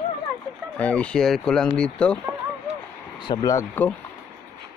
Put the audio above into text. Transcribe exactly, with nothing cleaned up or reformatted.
Ay, i-share ko lang dito sa vlog ko.